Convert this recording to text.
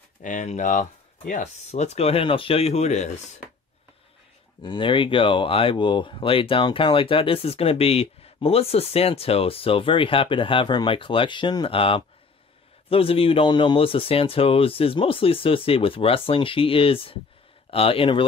And yes, let's go ahead and I'll show you who it is. And there you go. I will lay it down kind of like that. This is going to be Melissa Santos. So very happy to have her in my collection. For those of you who don't know, Melissa Santos is mostly associated with wrestling. She is in a